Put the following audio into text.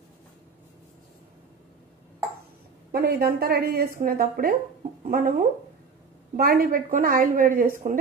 మనం ఇదంతా రెడీ చేసుకునేటప్పుడే మనము బాండి పెట్టుకొని ఆయిల్ వేడి చేసుకుంటే.